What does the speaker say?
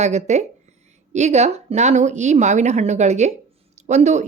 ಆಗುತ್ತೆ. ಈಗ ನಾನು ಈ ಮಾವಿನ ಹಣ್ಣುಗಳಿಗೆ ಒಂದು